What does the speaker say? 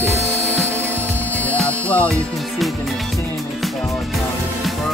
Yeah, as well, you can see the machine itself, how it.